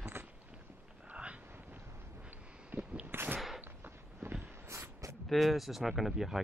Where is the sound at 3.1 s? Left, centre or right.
Right.